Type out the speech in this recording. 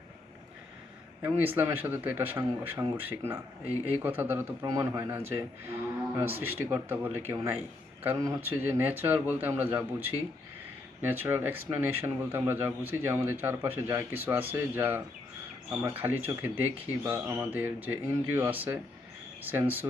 এবং ইসলামের সাথে তো এটা সাংঘর্ষিক না। এই কথা দ্বারা তো প্রমাণ হয় না যে সৃষ্টিকর্তা বলে কেউ নাই। কারণ হচ্ছে যে নেচার বলতে আমরা যা বুঝি, ন্যাচারাল এক্সপ্লেনেশন বলতে আমরা যা বুঝি, যে আমাদের চারপাশে যা কিছু আছে, যা আমরা খালি চোখে দেখি বা আমাদের যে ইন্দ্রিয় আছে, সেন্সর।